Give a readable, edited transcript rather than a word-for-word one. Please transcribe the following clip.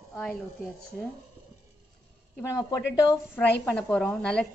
Oil ஊற்றியாச்சு. இப்போ நம்ம பொட்டேட்டோ ஃப்ரை பண்ண போகிறோம். நல்லா.